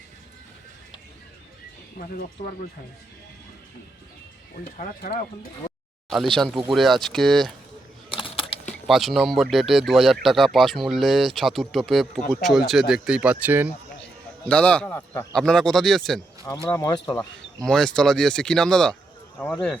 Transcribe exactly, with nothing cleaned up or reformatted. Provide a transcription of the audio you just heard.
মাছের রক্ত বার করে ছাড়ে, ওই ছাড়া ছাড়া ওখান থেকে। আলিশান পুকুরে আজকে পাঁচ নম্বর ডেটে দু হাজার টাকা পাস মূল্যে ছাতুর টোপে পুকুর চলছে, দেখতেই পাচ্ছেন। দাদা, আপনারা কোথা দিয়ে এসছেন? আমরা মহেশতলা। মহেশতলা দিয়ে এসছে। কী নাম দাদা? আমাদের?